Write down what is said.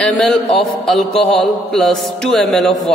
ml of alcohol plus 2 ml of